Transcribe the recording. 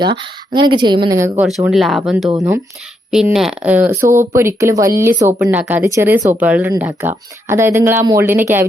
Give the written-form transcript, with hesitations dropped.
അങ്ങനെയൊക്കെ ചെയ്യുമ്പോൾ നിങ്ങൾക്ക് കുറച്ചും കൂടി ലാഭം തോന്നും. പിന്നെ സോപ്പ് ഒരിക്കലും വലിയ സോപ്പ് ഉണ്ടാക്കാതെ ചെറിയ സോപ്പുകൾ ഉണ്ടാക്കുക. അതായത് നിങ്ങൾ ആ മോൾഡിന്റെ ക്യാവിറ്റി.